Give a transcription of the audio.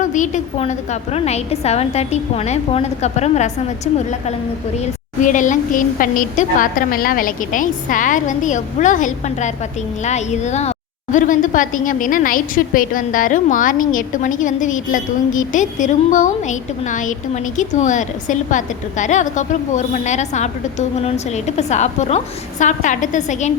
வீட்டுக்கு போனதுக்கப்புறம் நைட்டு 7:30 போனேன். போனதுக்கப்புறம் ரசம் வச்சு உருளைக்கிழங்கு பொரியல், வீடெல்லாம் க்ளீன் பண்ணிவிட்டு பாத்திரமெல்லாம் விளக்கிட்டேன். சார் வந்து எவ்வளோ ஹெல்ப் பண்ணுறாரு பார்த்தீங்களா? இதுதான். அவர் வந்து பார்த்தீங்க அப்படின்னா நைட் ஷூட் போயிட்டு வந்தார். மார்னிங் 8 மணிக்கு வந்து வீட்டில் தூங்கிட்டு திரும்பவும் நைட்டு நான் 8 மணிக்கு செல்லு பார்த்துட்ருக்காரு. அதுக்கப்புறம் இப்போ 1 மணி நேரம் சாப்பிட்டுட்டு தூங்கணும்னு சொல்லிட்டு இப்போ சாப்பிட்றோம். சாப்பிட்டு அடுத்த செகண்ட்.